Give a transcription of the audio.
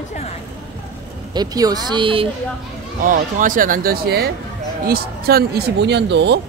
APOC 동아시아 난전시의 2025년도.